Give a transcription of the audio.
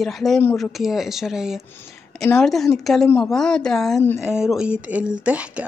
أحلام والرقية الشرعية. النهاردة هنتكلم مع بعض عن رؤية الضحك.